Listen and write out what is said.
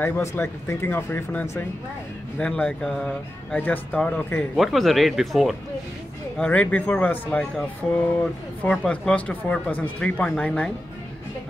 I was like thinking of refinancing. Then like I just thought, okay. What was the rate before? Rate before was like close to 4%, 3.99.